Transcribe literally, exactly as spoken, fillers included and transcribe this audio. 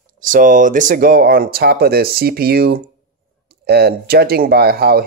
So this will go on top of the C P U, and judging by how